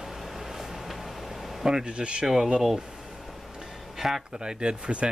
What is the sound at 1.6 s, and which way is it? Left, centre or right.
Speech, centre.